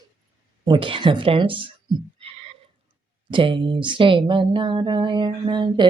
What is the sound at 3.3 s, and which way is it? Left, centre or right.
Speech, centre.